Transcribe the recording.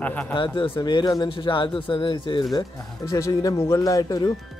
ആദ്യത്തെ ദിവസം വേര് വന്നതിന് ശേഷം ആദ്യത്തെ ദിവസം തന്നെ ചെയ്യരുത്. അതിനുശേഷം ഇതിന്റെ മുകളിലായിട്ടൊരു